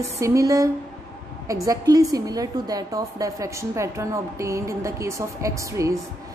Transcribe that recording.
Similar, exactly similar to that of diffraction pattern obtained in the case of X-rays.